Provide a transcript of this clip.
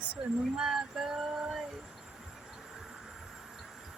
สวยมากๆเลย